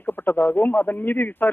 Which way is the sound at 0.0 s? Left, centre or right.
Left.